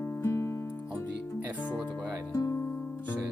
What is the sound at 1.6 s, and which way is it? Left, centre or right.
Music, left.